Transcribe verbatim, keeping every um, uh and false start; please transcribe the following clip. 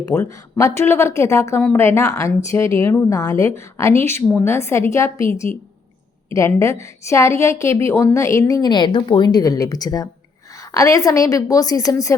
പ്പോൾ മറ്റുള്ളവർക്ക് യഥാക്രമം റെന അഞ്ച്, രേണു നാല്, അനീഷ് മൂന്ന്, സരിക പി ജി രണ്ട്, ശാരിക കെ ബി ഒന്ന് എന്നിങ്ങനെയായിരുന്നു പോയിന്റുകൾ ലഭിച്ചത്. അതേസമയം big boss season.